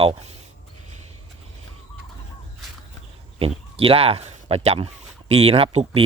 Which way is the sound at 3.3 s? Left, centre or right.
Right.